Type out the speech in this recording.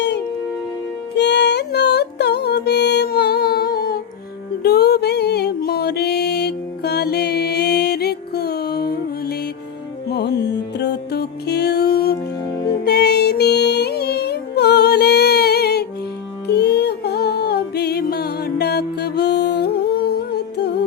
কেন তবে মা ডুবে মরে কালের কোলে? মন্ত্র তো কেউ দেয়নি বলে, কিভাবে মা ডাকবো?